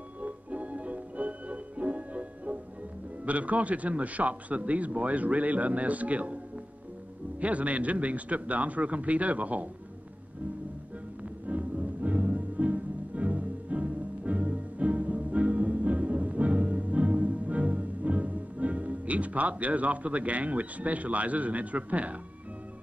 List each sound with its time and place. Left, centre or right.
0.2 s music: right
3.3 s a man's voice: right
11.4 s music: right